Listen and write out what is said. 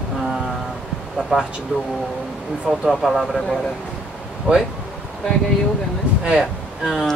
Da parte do... Me faltou a palavra agora. Oi? Raga Yoga, né? É.